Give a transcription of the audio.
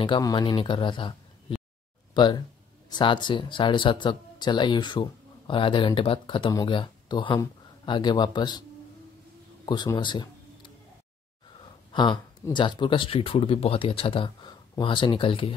का मन ही नहीं कर रहा था, पर 7 से 7:30 तक चला ये शो और आधे घंटे बाद ख़त्म हो गया। तो हम आगे वापस कुसुमा से। हाँ, जाजपुर का स्ट्रीट फूड भी बहुत ही अच्छा था। वहाँ से निकल के।